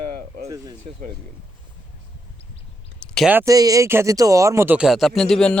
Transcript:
শেষ করে দিবেন। খ্যাত এই খ্যাতি তো ওর মতো খ্যাত, আপনি দিবেন না।